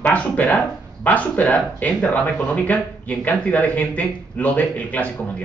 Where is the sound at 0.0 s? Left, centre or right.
Left.